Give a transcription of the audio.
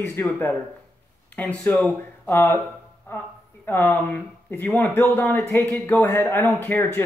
Do it better. And so if you want to build on it, take it, go ahead. I don't care.